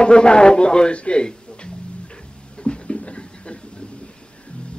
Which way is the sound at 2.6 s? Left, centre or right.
Left.